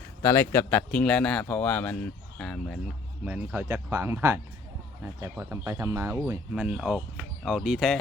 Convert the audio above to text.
ตอนแรกเกือบตัดทิ้งแล้วนะฮะเพราะว่ามันเหมือนเขาจะขวางบ้าน นะแต่พอทำไปทำมาอุ้ยมันออกดีแท้